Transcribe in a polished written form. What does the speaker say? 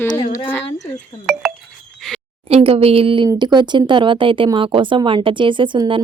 ఎవరా అని చూస్తున్నా. ఇంకా వీళ్ళ ఇంటికి వచ్చిన తర్వాత అయితే మా కోసం వంట చేసేసి.